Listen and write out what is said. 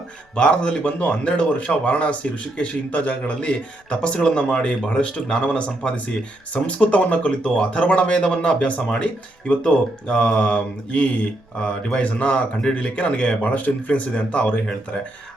ಭಾರತದಲ್ಲಿ ಬಂದು 12 ವರ್ಷ ವಾರಣಾಸಿ, ಋಷಿಕೇಶಿ ಇಂಥ ಜಾಗಗಳಲ್ಲಿ ತಪಸ್ಸುಗಳನ್ನು ಮಾಡಿ ಬಹಳಷ್ಟು ಜ್ಞಾನವನ್ನು ಸಂಪಾದಿಸಿ ಸಂಸ್ಕೃತವನ್ನು ಕಲಿತು ಅಥರ್ವಣ ವೇದವನ್ನು ಅಭ್ಯಾಸ ಮಾಡಿ ಇವತ್ತು ಈ ಡಿವೈಸನ್ನು ಕಂಡುಹಿಡಿಯಲಿಕ್ಕೆ ನನಗೆ ಬಹಳಷ್ಟು ಇನ್ಫ್ಲೂಯೆನ್ಸ್ ಇದೆ ಅಂತ ಅವರೇ ಹೇಳ್ತಾರೆ.